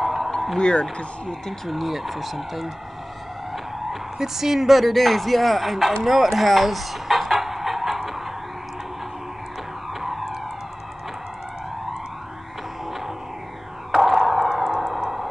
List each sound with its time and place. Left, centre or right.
0.0 s a sound: centre
0.6 s speech: left
1.7 s speech: centre
3.9 s speech: centre
6.0 s music: centre
9.9 s police car: centre
13.9 s a sound: centre